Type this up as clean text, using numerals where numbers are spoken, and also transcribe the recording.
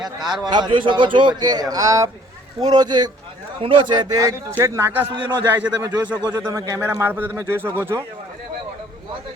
આપ જોઈ શકો છો કે આ પૂરો જે કુંડો છે તે છેક નાકા સુધીનો જાય છે. તમે જોઈ શકો છો, તમે કેમેરા મારફતે તમે જોઈ શકો છો.